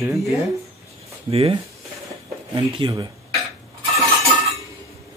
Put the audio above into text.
দিয়ে দিয়ে এখন কি হবে?